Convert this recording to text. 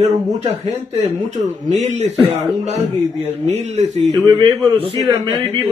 Mucha gente, muchos miles a un lado y 10,000 y We were able to see that many people.